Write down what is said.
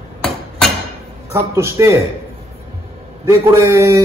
カットして、で、これ。